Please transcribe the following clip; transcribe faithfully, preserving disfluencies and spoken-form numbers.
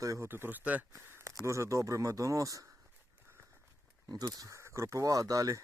Його тут росте. Дуже добрий медонос. Тут кропива, а далі.